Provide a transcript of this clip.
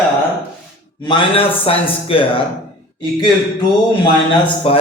Minus sine square equal to minus 5.